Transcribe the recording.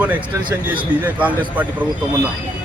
Extension చేసింది ఇదే Congress party ప్రభుత్వం ఉన్న.